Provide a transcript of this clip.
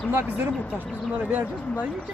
Bunlar bizlere muhtaç. Biz bunlara vereceğiz, bunlar yiyecek.